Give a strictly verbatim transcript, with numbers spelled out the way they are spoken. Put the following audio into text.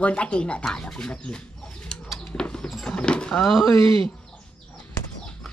Quên cá chiên nữa, trời ơi, con cá chiên. Ơi.